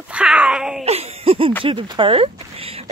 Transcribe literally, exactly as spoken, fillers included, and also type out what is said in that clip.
Park. To the park?